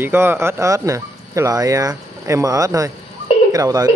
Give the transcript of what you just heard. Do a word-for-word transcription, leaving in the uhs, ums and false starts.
Chỉ có ét ét nè, cái loại em ét thôi. Cái đầu từ.